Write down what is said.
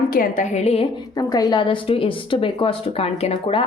ಅಂತ ಹೇಳಿ ನಮ್ಮ ಕೈಲಾದಷ್ಟು ಎಷ್ಟು ಬೇಕೋ ಅಷ್ಟು ಕಾಣಿಕೆನ ಕೂಡ.